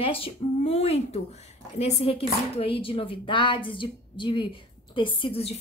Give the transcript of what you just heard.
Investe muito nesse requisito aí de novidades, de tecidos.